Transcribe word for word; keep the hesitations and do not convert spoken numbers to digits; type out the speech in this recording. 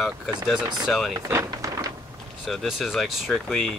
Because it doesn't sell anything. So this is like strictly.